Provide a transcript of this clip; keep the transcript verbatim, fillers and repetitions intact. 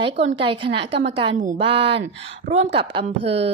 ช้กลไกคณะกรรมการหมู่บ้าน ร่วมกับอำเภอ